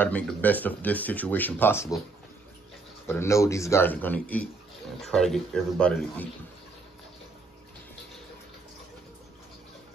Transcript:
To make the best of this situation possible. But I know these guys are going to eat and try to get everybody to eat.